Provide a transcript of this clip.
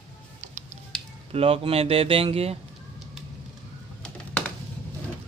Plug में दे देंगे।